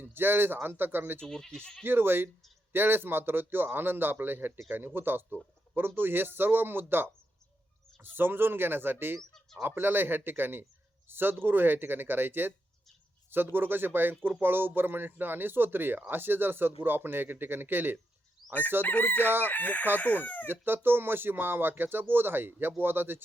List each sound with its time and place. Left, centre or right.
0.0 s speech: right
1.2 s speech: centre
1.8 s speech: right
8.1 s speech: right
18.4 s chicken: centre
18.8 s chicken: left
19.5 s speech: left
20.5 s speech: right